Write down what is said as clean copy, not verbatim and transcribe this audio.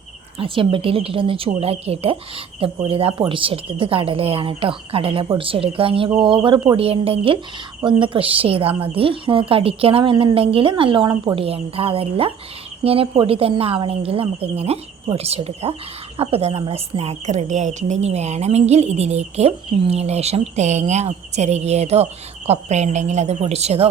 ആ ചെമ്പട്ടിയിലിട്ടിട്ടൊന്ന് ചൂടാക്കിയിട്ട് ഇതുപോലെ ഇതാ പൊടിച്ചെടുത്തത് കടലയാണ് കേട്ടോ. കടല പൊടിച്ചെടുക്കുക. ഇനി ഓവർ പൊടിയുണ്ടെങ്കിൽ ഒന്ന് ക്രഷ് ചെയ്താൽ മതി. കടിക്കണമെന്നുണ്ടെങ്കിൽ നല്ലോണം പൊടിയണ്ട. അതല്ല ഇങ്ങനെ പൊടി തന്നെ ആവണമെങ്കിൽ നമുക്കിങ്ങനെ പൊടിച്ചെടുക്കുക. അപ്പോൾ ഇതാ നമ്മളെ സ്നാക്ക് റെഡി ആയിട്ടുണ്ട്. ഇനി വേണമെങ്കിൽ ഇതിലേക്ക് ലേശം തേങ്ങ ചിരകിയതോ കൊപ്രയുണ്ടെങ്കിൽ അത് പൊടിച്ചതോ.